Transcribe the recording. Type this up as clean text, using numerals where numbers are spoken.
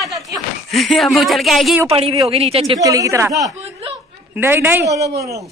अब वो चल के आएगी, वो पड़ी हुई होगी नीचे छिपकली की तरह। नहीं नहीं।